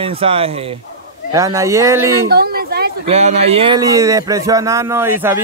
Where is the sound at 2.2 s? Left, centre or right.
Right.